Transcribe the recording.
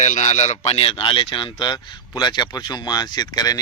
नाल्याला पाणी आल्याच्या नंतर पुलाच्या पासून शेतकऱ्यांनी.